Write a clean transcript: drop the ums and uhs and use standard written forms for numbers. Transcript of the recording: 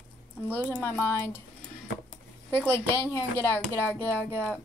I'm losing my mind. Quickly, get in here and get out, get out, get out, get out.